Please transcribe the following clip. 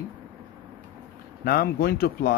Now I'm going to apply.